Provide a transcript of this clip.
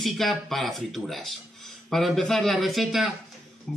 Para frituras. Para empezar la receta,